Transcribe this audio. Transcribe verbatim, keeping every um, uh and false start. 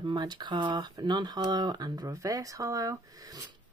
Magikarp non-holo and reverse holo.